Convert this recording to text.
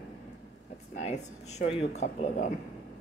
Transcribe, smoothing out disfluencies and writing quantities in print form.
That's nice. I'll show you a couple of them.